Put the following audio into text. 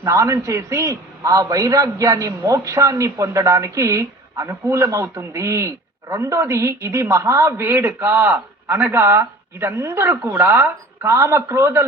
స్నానం చేసి ఆ వైరాగ్యాన్ని, మోక్షాన్ని పొందడానికి అనుకూలమవుతుంది. రెండోది, ఇది మహావేడుక, అనగా ఇదందరూ కూడా కామ క్రోధ.